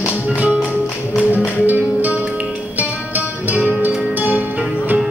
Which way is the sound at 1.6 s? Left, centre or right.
Right.